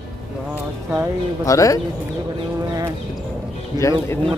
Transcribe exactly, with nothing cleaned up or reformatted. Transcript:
यहाँ अच्छा है, अरे बने हुए हैं। इतना।